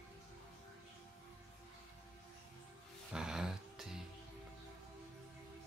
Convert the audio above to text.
That deep.